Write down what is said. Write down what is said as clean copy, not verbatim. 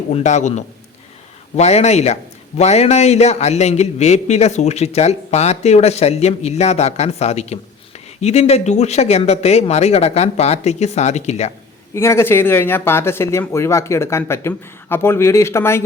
ഉണ്ടാകുന്നു. വയണയില. വയണയില അല്ലെങ്കിൽ വേപ്പില സൂക്ഷിച്ചാൽ പാറ്റയുടെ ശല്യം ഇല്ലാതാക്കാൻ സാധിക്കും. ഇതിൻ്റെ രൂക്ഷഗന്ധത്തെ മറികടക്കാൻ പാറ്റയ്ക്ക് സാധിക്കില്ല. ഇങ്ങനെയൊക്കെ ചെയ്തു കഴിഞ്ഞാൽ പാറ്റശല്യം ഒഴിവാക്കിയെടുക്കാൻ പറ്റും. അപ്പോൾ വീഡിയോ ഇഷ്ടമായി.